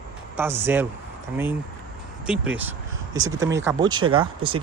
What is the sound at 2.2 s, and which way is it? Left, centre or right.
Speech, centre.